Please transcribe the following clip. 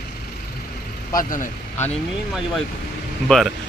पाच जण आहेत आणि मी आणि माझी बायको. बरं.